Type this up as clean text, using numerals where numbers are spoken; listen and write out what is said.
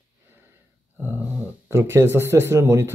그렇게 해서 스트레스를 모니터.